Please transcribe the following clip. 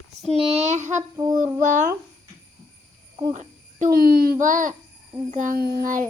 സ്നേഹപൂർവം കുടുംബാംഗങ്ങൾ.